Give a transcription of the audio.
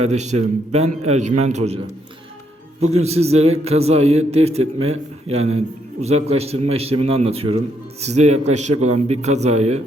Kardeşlerim, ben Ercüment Hoca. Bugün sizlere kazayı deft etme, yani uzaklaştırma işlemini anlatıyorum. Size yaklaşacak olan bir kazayı